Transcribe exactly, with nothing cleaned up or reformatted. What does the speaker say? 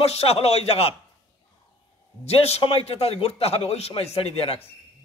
সমস্যা হলো ওই জায়গা, যে সময়টা তাদের ঘুরতে হবে ওই সময় ছেড়ে দিয়ে রাখছে।